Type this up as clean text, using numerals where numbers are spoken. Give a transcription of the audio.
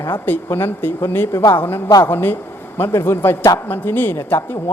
หาติคนนั้นติคนนี้ไปว่าคนนั้นว่าคนนี้ มันเป็นฟืนไฟจับมันที่นี่เนี่ยจับที่หัว